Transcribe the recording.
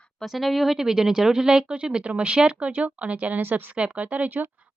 પસંદ આવ્યું હોય તો વિડીયોને જરૂરથી લાઇક કરજો, મિત્રોમાં શેર કરજો અને ચેનલને સબસ્ક્રાઈબ કરતા રહેજો.